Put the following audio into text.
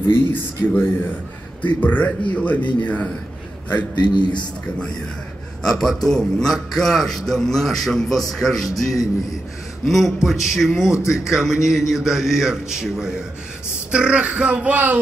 Выискивая, ты бранила меня, альпинистка моя. А потом на каждом нашем восхождении, ну почему ты ко мне недоверчивая? Страховала.